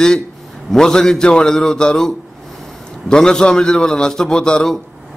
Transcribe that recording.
మోసగించే వాళ్ళు ఎదురవుతారు. దొంగ స్వామీజీల వల్ల నష్టపోతారు.